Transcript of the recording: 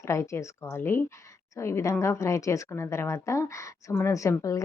Fry చేసుకోవాలి. So ఈ విధంగా ఫ్రై చేసుకున్న తర్వాత సో మనం సింపుల్గా.